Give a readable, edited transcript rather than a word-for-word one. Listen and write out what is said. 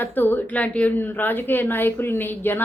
ఇట్లాంటి రాజకీయ నాయకుల్ని.